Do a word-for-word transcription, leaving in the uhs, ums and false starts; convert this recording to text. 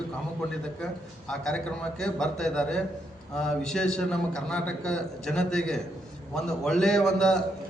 ಹಮ್ಮಿಕೊಂಡಿದ್ದಕ್ಕೆ ಆ ಕಾರ್ಯಕ್ರಮಕ್ಕೆ ಬರ್ತಾ ಇದ್ದಾರೆ. ಆ, ವಿಶೇಷ ನಮ್ಮ ಕರ್ನಾಟಕ ಜನತೆಗೆ ಒಂದು ಒಳ್ಳೆಯ ಒಂದು.